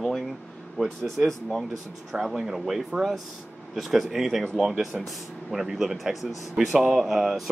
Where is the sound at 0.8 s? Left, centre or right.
Left.